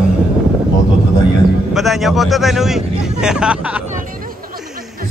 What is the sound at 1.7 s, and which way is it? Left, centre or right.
A man's voice, centre.